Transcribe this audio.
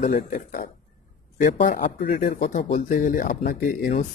মডেলের tractor. Paper up to ডেটের কথা বলতে গেলে আপনাকে এনওসি।